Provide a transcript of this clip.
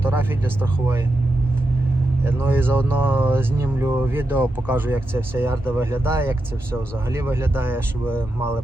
Фотографій для страхової. Ну і заодно знімлю відео, покажу, як ця вся ярда виглядає, як це все взагалі виглядає, щоб ви мали.